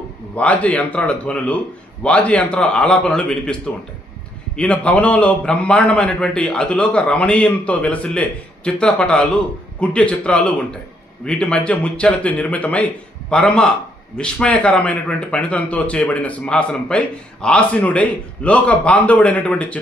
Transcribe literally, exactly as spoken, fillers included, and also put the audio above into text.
వాద్య యంత్రాల ధ్వనులు, వాద్య యంత్రాల ఆలాపనలు వినిపిస్తూ ఉంటాయి. ఈయన భవనంలో బ్రహ్మాండమైనటువంటి అతిలోక రమణీయంతో విలసిల్లే చిత్రపటాలు, కుడ్య చిత్రాలు ఉంటాయి. వీటి మధ్య ముత్యాలతో నిర్మితమై పరమ విస్మయకరమైనటువంటి పనితనంతో చేయబడిన సింహాసనంపై ఆసీనుడై లోక బాంధవుడైనటువంటి.